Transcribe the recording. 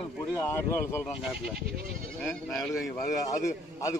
பொடி 6 ரூபா சொல்கிறாங்க காட்டில். நான் எவ்வளோ அது அது.